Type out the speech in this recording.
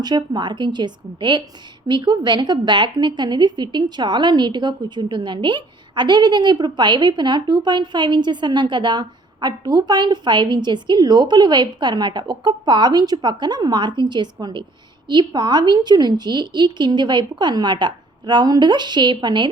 Shape marking చేసుకుంటే మీకు వెనక బ్యాక్ నెక్ అనేది ఫిట్టింగ్ చాలా నీట్గా కూర్చుంటుందండి. అదేవిధంగా ఇప్పుడు పై వైపున 2.5 ఇంచెస్ అన్నాం కదా, ఆ 2.5 ఇంచెస్కి లోపలి వైపుకు అనమాట ఒక్క పావించు పక్కన మార్కింగ్ చేసుకోండి. ఈ పావించు నుంచి ఈ కింది వైపుకు అనమాట రౌండ్గా షేప్ అనేది.